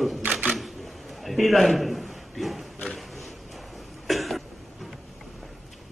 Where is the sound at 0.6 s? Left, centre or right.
Centre.